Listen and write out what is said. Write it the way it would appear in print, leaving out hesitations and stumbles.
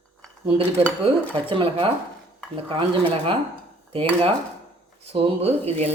முந்திரி பருப்பு, பச்சை மிளகாய், இந்த காஞ்ச மிளகாய், தேங்காய், சோம்பு, இது.